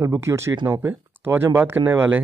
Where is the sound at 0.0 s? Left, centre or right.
Right.